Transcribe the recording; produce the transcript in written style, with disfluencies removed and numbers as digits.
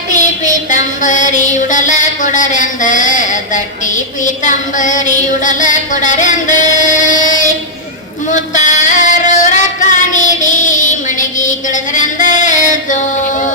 ಪೀತಂಬರಿ ಉಡಲ ಕೊಡರೆಂದ, ದಟ್ಟಿ ಪೀತಂಬರಿ ಉಡಲ ಕೊಡರೆಂದ, ಮುತ್ತಾರು ರೊಕ್ಕ ನೀಡಿ ಮಣಗಿ ಕಳೆದ್ರಂದ. ಜೋ.